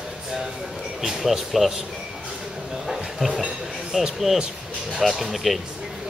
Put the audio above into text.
B plus plus. Plus plus. We're back in the game.